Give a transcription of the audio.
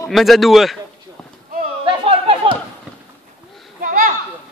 Mezzo a due. Vai fuori, vai fuori.